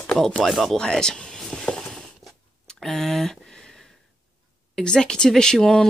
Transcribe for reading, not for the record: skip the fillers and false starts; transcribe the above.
Vaultboy bobblehead. Executive issue only.